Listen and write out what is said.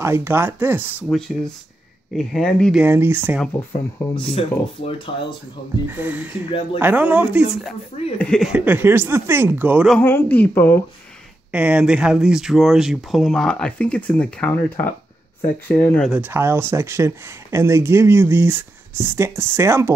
I got this, which is a handy dandy sample from Home Depot. Sample floor tiles from Home Depot. You can grab like I don't know if these for free if you want. Here's the thing. Go to Home Depot and they have these drawers. You pull them out. I think it's in the countertop section or the tile section, and they give you these samples.